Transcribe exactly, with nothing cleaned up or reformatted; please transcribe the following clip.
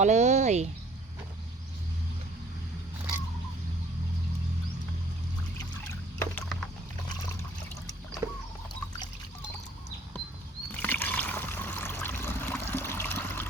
เลย